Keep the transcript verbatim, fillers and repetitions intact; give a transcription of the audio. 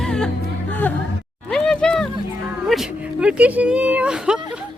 알려줘! 물, 물귀신이에요.